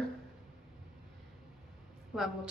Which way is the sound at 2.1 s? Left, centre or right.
Centre.